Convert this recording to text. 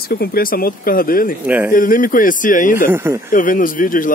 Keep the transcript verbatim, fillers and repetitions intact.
Que eu comprei essa moto por causa dele. É. Ele nem me conhecia ainda. Eu vendo os vídeos lá.